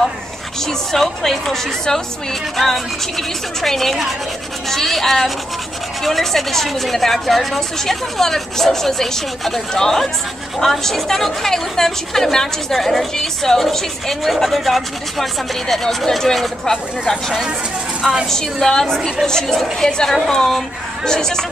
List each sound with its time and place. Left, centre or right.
0.6 s a woman's voice: centre